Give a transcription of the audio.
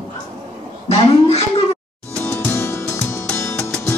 나는 한국.